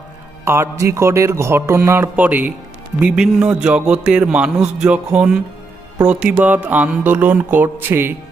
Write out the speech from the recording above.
আরজিকরের ঘটনার পরে বিভিন্ন জগতের মানুষ যখন প্রতিবাদ আন্দোলন করছে,